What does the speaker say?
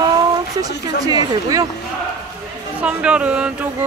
70cm 되고요. 선별은 조금.